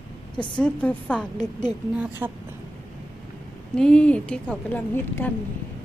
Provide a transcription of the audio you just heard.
จะซื้อไปฝากเด็กๆนะครับ นี่ที่เขากำลังฮิตกัน